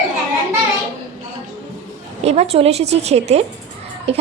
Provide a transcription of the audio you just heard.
এবার চলে এসেছি খেতে।